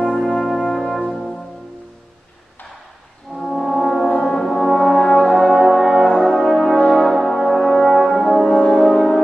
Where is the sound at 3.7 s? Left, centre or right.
Centre.